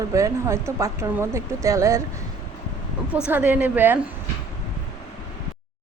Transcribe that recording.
হয়তো পাত্রের মধ্যে একটু তেলের পোছা দিয়ে নেবেন।